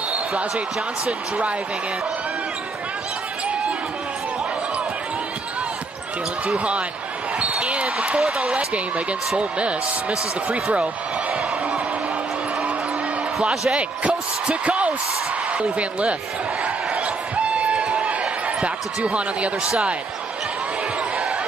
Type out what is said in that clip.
Flau'jae Johnson driving in. Jalen Duhon in for the leg game against Ole Miss. Misses the free throw. Flau'jae coast to coast. Van Lith. Back to Duhon on the other side.